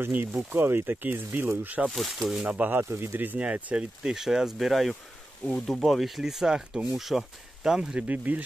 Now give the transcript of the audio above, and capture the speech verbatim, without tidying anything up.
Буковий, такий з білою шапочкою, набагато відрізняється від тих, що я збираю у дубових лісах, тому що там гриби більш.